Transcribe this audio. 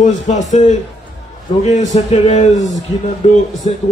Rose pase, nou gen Sent Terèz ki nan do Sent.